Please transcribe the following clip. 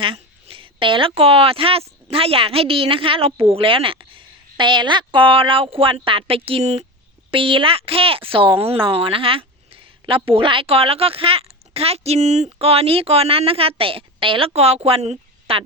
แต่ละกอถ้าอยากให้ดีนะคะ เราปลูกแล้วเนี่ย แต่ละกอเราควรตัดไปกินปีละแค่2หน่อนะคะ เราปลูกหลายกอแล้วก็คะกินกอนี้กอนั้นนะคะ แต่ละกอควรตัด